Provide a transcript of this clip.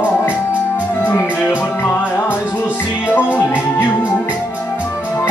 Dear, but my eyes will see only you.